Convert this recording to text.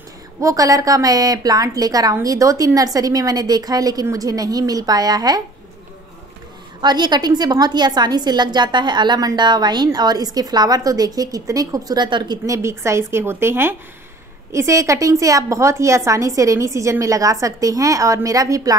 वो कलर का मैं प्लांट लेकर आऊँगी। 2-3 नर्सरी में मैंने देखा है लेकिन मुझे नहीं मिल पाया है। और ये कटिंग से बहुत ही आसानी से लग जाता है अलामंडा वाइन। और इसके फ्लावर तो देखिए कितने खूबसूरत और कितने बिग साइज़ के होते हैं। इसे कटिंग से आप बहुत ही आसानी से रेनी सीजन में लगा सकते हैं। और मेरा भी प्लांट।